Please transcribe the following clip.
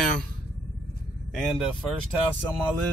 And the first house on my list.